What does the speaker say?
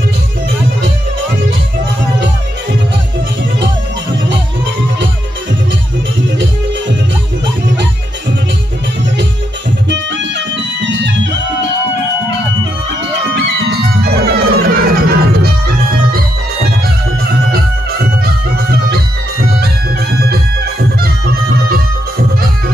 (no speech)